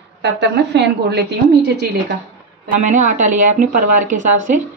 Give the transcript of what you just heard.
तब तक मैं फैन घोल लेती हूँ मीठे चीले का। तो मैंने आटा लिया है अपने परिवार के हिसाब से।